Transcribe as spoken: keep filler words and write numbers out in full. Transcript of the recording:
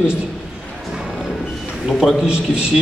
Ну, практически все.